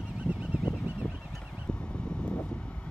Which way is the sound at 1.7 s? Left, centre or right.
Centre.